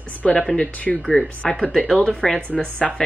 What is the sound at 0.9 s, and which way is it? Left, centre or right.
Speech, centre.